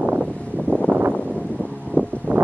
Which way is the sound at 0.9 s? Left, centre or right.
Right.